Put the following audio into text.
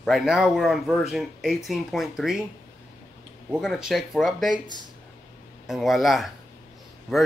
Right now we're on version 18.3. We're gonna check for updates and voila.